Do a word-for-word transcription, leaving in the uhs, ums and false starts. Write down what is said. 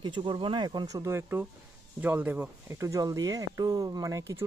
কিছু করব না, এখন শুধু একটু জল দেব। একটু জল দিয়ে একটু মানে কিছু।